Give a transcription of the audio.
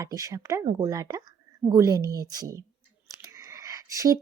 পাটিসাপটার গোলাটা গুলে নিয়েছি। শীত।